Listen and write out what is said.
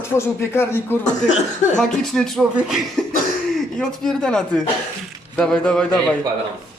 Otworzył piekarnik, kurwa, ty magiczny człowiek i odpierdala, ty. Dawaj, dawaj, Ja nie dawaj. wkładam.